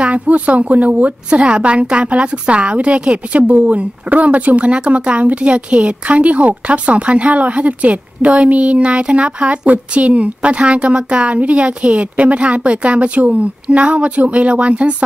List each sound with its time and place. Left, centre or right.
0.0 s a woman's voice: right